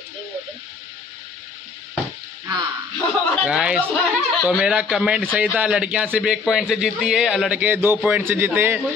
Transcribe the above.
Guys तो मेरा comment सही था, लड़कियां सिर्फ 1 पॉइंट से जीती है और लड़के 2 पॉइंट से जीते।